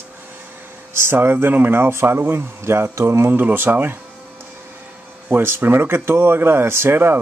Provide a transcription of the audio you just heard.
Esta vez denominado Falloween, ya todo el mundo lo sabe. Pues primero que todo agradecer a